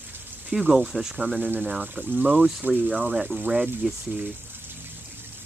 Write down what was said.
A few goldfish coming in and out, but mostly all that red you see.